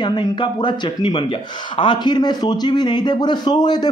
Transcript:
इनका पूरा चटनी बन गया। आखिर में सोचे भी नहीं थे, पूरे सो गए थे।